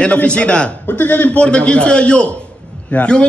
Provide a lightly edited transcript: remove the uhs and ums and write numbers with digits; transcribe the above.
En oficina. ¿Usted qué le importa quién sea yo? Ya. Yo.